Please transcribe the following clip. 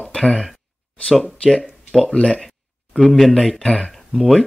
ថាសុចពលៈគឺមានន័យថា1។